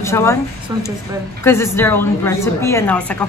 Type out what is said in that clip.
Which one? This one tastes better. Because it's their own recipe and now it's like a